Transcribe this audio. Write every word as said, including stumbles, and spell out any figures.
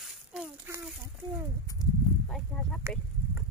Em tha cả kia. Phải cha sắp đi.